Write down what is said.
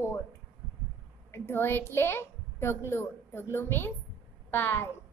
Pot. ઢ એટલે ઢગલો, ઢગલો મીન્સ પાઇલ.